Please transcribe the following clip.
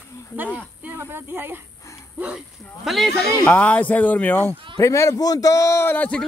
Dale, tira papel o tijera ya. ¡Salí, salí! Ay, se durmió. Primer punto, la chiquilina.